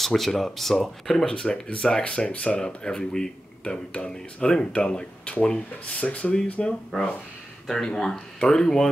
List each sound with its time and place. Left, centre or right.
0.0 s speech: centre; by 6.3 s left
6.6 s speech: left